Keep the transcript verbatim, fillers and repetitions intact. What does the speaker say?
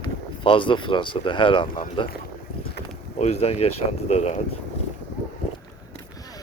Fazla Fransa'da her anlamda. O yüzden yaşantı da rahat.